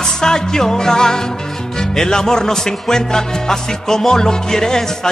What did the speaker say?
A llorar. El amor no se encuentra así como lo quieres.